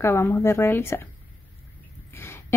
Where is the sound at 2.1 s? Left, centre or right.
Left.